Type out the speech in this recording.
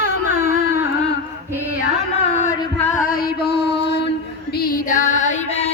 মা, হে আমার ভাই বোন, বিদায়।